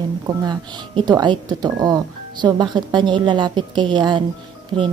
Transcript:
Kung ito ay totoo. So, bakit pa niya ilalapit kay Rin?